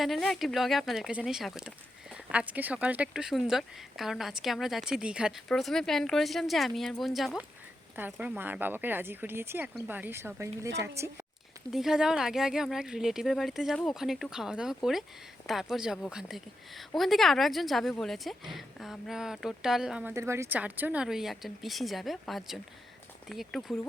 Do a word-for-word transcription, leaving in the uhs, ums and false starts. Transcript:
চ্যানেলে একটি ব্লগে আপনাদেরকে জানাই স্বাগত। আজকে সকালটা একটু সুন্দর, কারণ আজকে আমরা যাচ্ছি দীঘা। প্রথমে প্ল্যান করেছিলাম যে আমি আর বোন যাব, তারপর মা আর বাবাকে রাজি করিয়েছি, এখন বাড়ির সবাই মিলে যাচ্ছি। দীঘা যাওয়ার আগে আগে আমরা এক রিলেটিভের বাড়িতে যাব, ওখানে একটু খাওয়া দাওয়া করে তারপর যাব ওখান থেকে। ওখান থেকে আরও একজন যাবে বলেছে। আমরা টোটাল আমাদের বাড়ির চারজন আর ওই একজন পিসি যাবে, পাঁচজন। দিয়ে একটু ঘুরবো।